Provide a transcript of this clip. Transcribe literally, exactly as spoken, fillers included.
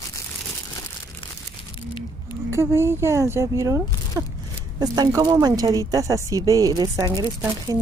Oh, qué bellas, ¿ya vieron? Están como manchaditas así de, de sangre, están geniales.